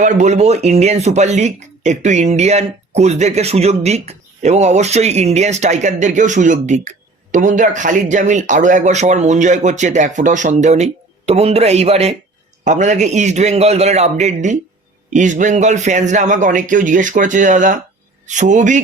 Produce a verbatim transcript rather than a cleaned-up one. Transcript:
এবার বলবো Indian super league একটু ইন্ডিয়ান কোচদেরকে সুযোগ দিক এবং অবশ্যই ইন্ডিয়ান স্ট্রাইকারদেরকেও সুযোগ দিক। তো বন্ধুরা, খালিদ জামিল আরও একবার সবার মন জয় করছে, এতে এক ফোঁটাও সন্দেহ নেই। তো বন্ধুরা, এইবারে আপনাদেরকে ইস্ট বেঙ্গল দলের আপডেট দিই। ইস্ট বেঙ্গল ফ্যান্সরা আমাকে অনেক কেউ জিজ্ঞেস করেছে, দাদা, সৌভিক।